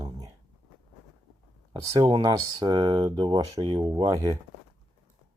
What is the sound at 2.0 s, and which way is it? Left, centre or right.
Speech, centre.